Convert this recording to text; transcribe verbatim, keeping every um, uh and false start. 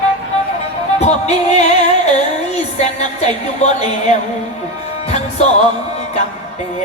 พ่อแม่เอ๋ยแสนหนักใจอยู่บ่แล้ว ทั้งสองกำแป